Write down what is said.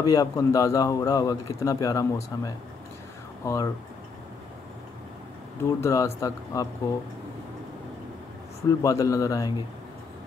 भी आपको अंदाज़ा हो रहा होगा कि कितना प्यारा मौसम है और दूर दराज तक आपको फुल बादल नज़र आएंगे।